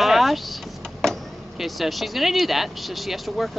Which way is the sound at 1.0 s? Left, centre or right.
Centre.